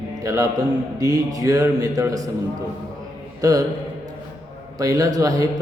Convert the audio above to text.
त्याला आपण D ज्युअर method असं म्हणतो. तर पहिला जो आहे.